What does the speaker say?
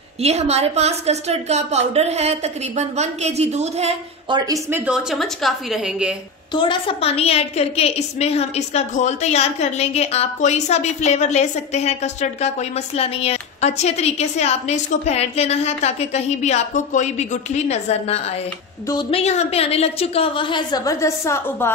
ये हमारे पास कस्टर्ड का पाउडर है, तकरीबन 1 kg दूध है और इसमें 2 चम्मच काफी रहेंगे। थोड़ा सा पानी ऐड करके इसमें हम इसका घोल तैयार कर लेंगे। आप कोई सा भी फ्लेवर ले सकते हैं कस्टर्ड का, कोई मसला नहीं है। अच्छे तरीके से आपने इसको फेंट लेना है ताकि कहीं भी आपको कोई भी गुठली नजर ना आए। दूध में यहाँ पे आने लग चुका हुआ है जबरदस्त सा उबाल।